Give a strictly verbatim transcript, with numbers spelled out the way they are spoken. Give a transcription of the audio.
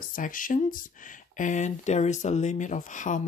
Sections, and there is a limit of how